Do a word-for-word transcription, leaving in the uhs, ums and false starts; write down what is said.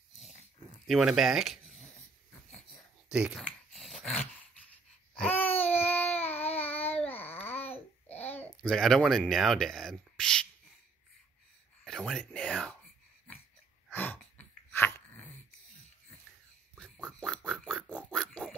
You want it back? There you go. I, he's like, I don't want it now, Dad. Psst. I don't want it now. Hi.